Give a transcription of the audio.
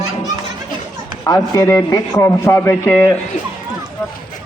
আজকের এই বিক্ষোভ সমাবেশে।